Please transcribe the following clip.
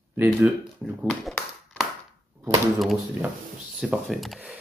Les deux, du coup, pour 2 euros, c'est bien, c'est parfait.